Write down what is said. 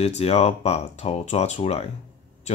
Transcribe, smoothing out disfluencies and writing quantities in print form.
只要把头抓出来。就。